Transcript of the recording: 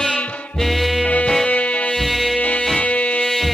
Day.